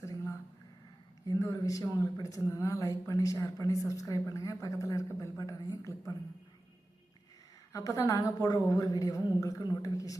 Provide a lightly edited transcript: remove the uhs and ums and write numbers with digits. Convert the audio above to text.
சரிங்களா? எந்த ஒரு விஷயம் உங்களுக்கு பிடிச்சிருந்ததுன்னா லைக் பண்ணி, ஷேர் பண்ணி, சப்ஸ்கிரைப் பண்ணுங்கள். பக்கத்தில் இருக்க பெல் பட்டனையும் கிளிக் பண்ணுங்கள். அப்போ தான் நாங்கள் போடுற ஒவ்வொரு வீடியோவும் உங்களுக்கு நோட்டிஃபிகேஷன்.